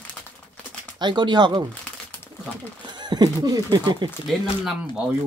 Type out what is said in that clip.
Anh có đi học không? Không. Học đến 5 năm bỏ.